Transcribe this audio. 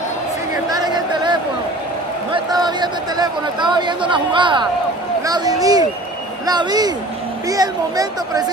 Sin estar en el teléfono. No estaba viendo el teléfono, estaba viendo la jugada. La viví, la vi, vi el momento preciso.